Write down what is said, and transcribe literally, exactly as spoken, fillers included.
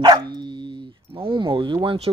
Momo, you want to